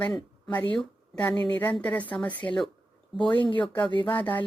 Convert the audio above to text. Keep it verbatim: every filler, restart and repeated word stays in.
మరియు దాని నిరంతర సమస్యలు, బోయింగ్ యొక్క వివాదాలు.